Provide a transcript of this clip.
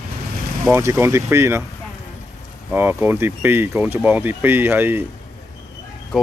បងជាកូនទី2ណា? ចា។ អូកូនទី2កូនច្បងទី2ហើយ។